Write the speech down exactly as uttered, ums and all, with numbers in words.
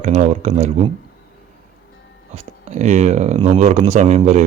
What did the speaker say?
അവർക്ക് നൽകും. ഈ നോമ്പ് തുറക്കുന്ന സമയം വരെ.